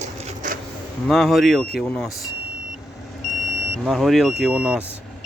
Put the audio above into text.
На горілки у нас.